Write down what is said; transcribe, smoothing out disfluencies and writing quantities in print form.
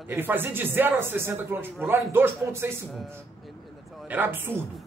Ele fazia de 0 a 60 km por hora em 2,6 segundos. Era absurdo.